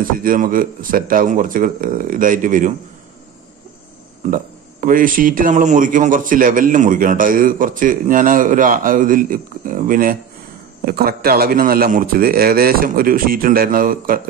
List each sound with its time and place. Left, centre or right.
0.0 s speech: right
4.3 s speech: right